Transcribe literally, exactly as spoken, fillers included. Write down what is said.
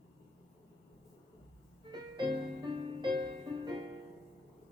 (no speech)